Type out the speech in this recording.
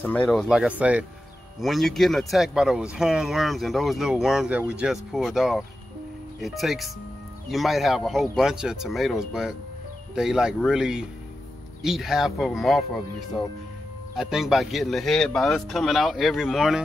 Tomatoes, like I say, when you're getting attacked by those hornworms and those little worms that we just pulled off, it takes, you might have a whole bunch of tomatoes, but they like really eat half of them off of you. So I think by getting ahead, by us coming out every morning